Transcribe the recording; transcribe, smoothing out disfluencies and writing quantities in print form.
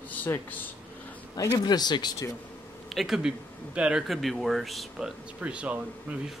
6. I give it a 6 too. It could be better, could be worse, but it's a pretty solid movie.